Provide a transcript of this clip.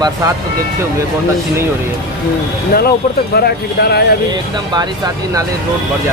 बरसात को देखते हुए बहुत अच्छी नहीं हो रही है। नाला ऊपर तक भरा है, ठेकेदार आया अभी। एकदम बारिश आती है, नाले रोड भर जाती।